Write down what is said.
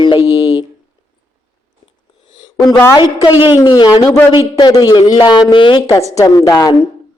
பிள்ளையே, உன் வாழ்க்கையில் நீ அனுபவித்தது எல்லாமே கஷ்டம்தான்.